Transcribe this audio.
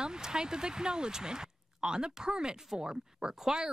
Some type of acknowledgement on the permit form requiring.